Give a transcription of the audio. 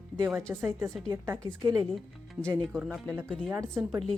देवाच्या साहित्यासाठी एक टाकीच केलेली, जेणेकरून आपल्याला कधी अडचण पडली.